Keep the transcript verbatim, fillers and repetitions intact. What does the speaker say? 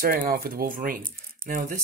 Starting off with Wolverine. Now this